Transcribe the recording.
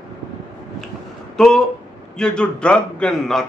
तो ये जो ड्रग एंड